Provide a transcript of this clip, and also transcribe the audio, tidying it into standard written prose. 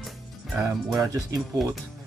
where I just import.